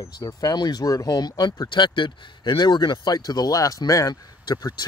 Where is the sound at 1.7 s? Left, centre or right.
Left.